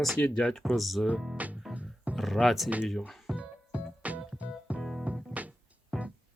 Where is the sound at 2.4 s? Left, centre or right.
Centre.